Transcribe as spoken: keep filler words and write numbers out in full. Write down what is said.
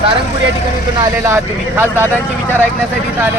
सारंगपूर या ठिकाणी इथून आलेला आहात तुम्ही, खास दादांचे विचार ऐकण्यासाठी इथं आले.